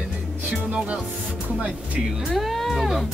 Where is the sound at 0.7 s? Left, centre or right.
Right.